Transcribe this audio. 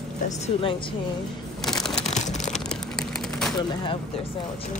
That's $2.19 for them to have with their sandwiches.